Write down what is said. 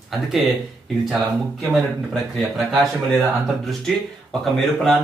అందుకే ఇది చాలా ముఖ్యమైనటువంటి ప్రక్రియ. ప్రకాశం లేదా అంతర్దృష్టి ఒక మెరుపు.